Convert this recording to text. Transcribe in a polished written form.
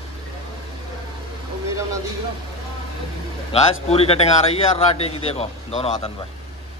Guys पूरी cutting आ रही है यार राटे की, देखो दोनों हाथन पर।